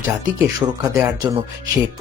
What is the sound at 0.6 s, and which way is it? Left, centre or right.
Speech, centre.